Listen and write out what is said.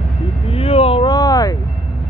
CPU, all right.